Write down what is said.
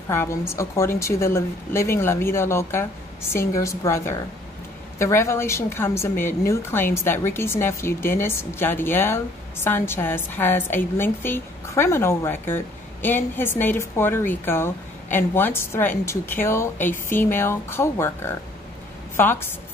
Problems, according to the Living La Vida Loca singer's brother. The revelation comes amid new claims that Ricky's nephew, Dennis Jadiel Sanchez, has a lengthy criminal record in his native Puerto Rico and once threatened to kill a female co-worker. Fox.